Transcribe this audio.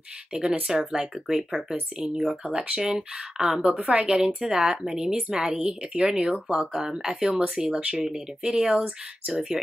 They're going to serve like a great purpose in your collection. But before I get into that, my name is Maddie. If you're new, welcome. I film mostly luxury related videos, so if you're